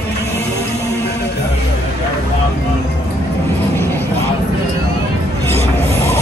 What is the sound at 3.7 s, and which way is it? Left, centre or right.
Vehicle, centre.